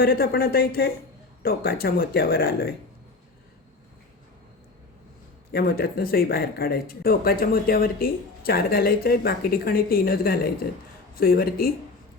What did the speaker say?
परत आपण आता इथे टोकाच्या मोत्यावर आलोय. या मोत्यातनं सुई बाहेर काढायची. टोकाच्या मोत्यावरती 4 घालायचे आहेत, बाकी ठिकाणी 3च घालायचे आहेत. सुईवरती.